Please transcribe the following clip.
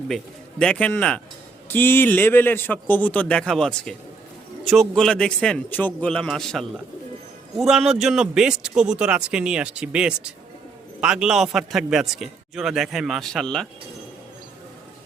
দেখেন না কি লেভেলের সব কবুতর দেখাবো আজকে। চোখ গোলা দেখছেন, চোখ গোলা মাশাল্লাহ। উড়ানোর জন্য বেস্ট কবুতর আজকে নিয়ে আসছি, বেস্ট পাগলা অফার থাকবে আজকে। জোড়া দেখাই মাশাল্লাহ।